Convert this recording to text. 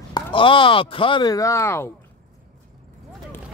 Oh, cut it out.